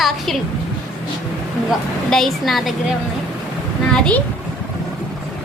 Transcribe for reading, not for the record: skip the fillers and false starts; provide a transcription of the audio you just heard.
సాక్షులు. ఇంకో డైస్ నా దగ్గరే ఉన్నాయి. నాది.